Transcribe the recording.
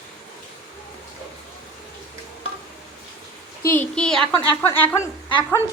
কি কি এখন এখন এখন এখন।